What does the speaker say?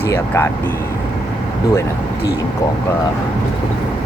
ที่อากาศดี ด้วยนะครับที่หินกองก็